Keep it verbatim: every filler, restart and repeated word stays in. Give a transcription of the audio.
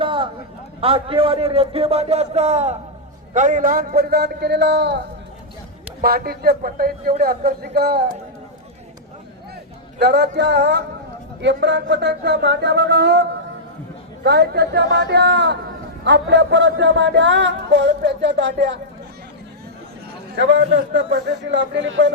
आकेवाडी रेखीव बांड्याचा काळी लहान परिधान केलेला, मांडीचे पटाई तेवढे आकर्षक आहे. जरा त्या इम्रान पठाणच्या मांड्या बघा हो. काय त्याच्या मांड्या, आपल्या परतच्या मांड्या, कोळप्याच्या दांड्या. जबरदस्त पद्धती लाभलेली.